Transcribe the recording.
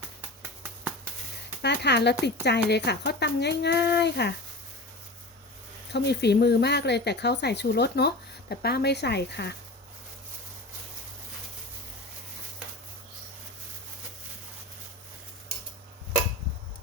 ป้าทานแล้วติดใจเลยค่ะเขาตำง่ายๆค่ะ เขามีฝีมือมากเลยแต่เขาใส่ชูรสเนาะแต่ป้าไม่ใส่ค่ะ